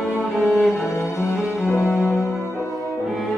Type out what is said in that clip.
(no speech)